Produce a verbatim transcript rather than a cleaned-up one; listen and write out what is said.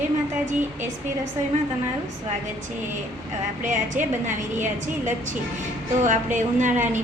જય માતાજી, એસપી રસોઈમાં તમારું સ્વાગત છે. આપણે આજે બનાવી રહ્યા છીએ લચ્છી. તો આપણે ઉનાળાની.